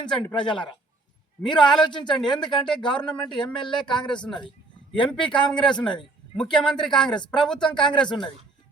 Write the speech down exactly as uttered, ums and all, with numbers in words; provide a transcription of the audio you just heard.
ఆలోచించండి ప్రజలారా, మీరు ఆలోచించండి. ఎందుకంటే గవర్నమెంట్ ఎమ్మెల్యే కాంగ్రెస్ ఉన్నది, ఎంపీ కాంగ్రెస్ ఉన్నది, ముఖ్యమంత్రి కాంగ్రెస్, ప్రభుత్వం కాంగ్రెస్ ఉన్నది.